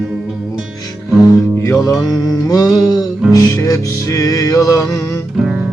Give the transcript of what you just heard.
Yalanmış hepsi yalan.